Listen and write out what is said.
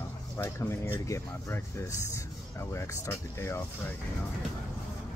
I like coming here to get my breakfast. That way I can start the day off right, you know.